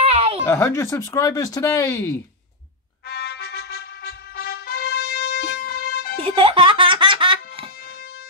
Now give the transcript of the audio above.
100 subscribers today!